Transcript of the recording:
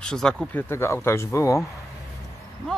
Przy zakupie tego auta już było. No,